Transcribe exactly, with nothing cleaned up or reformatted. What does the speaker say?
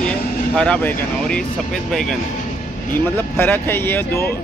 ये हरा बैगन और ये सफ़ेद बैगन है, ये मतलब फ़र्क है ये दो।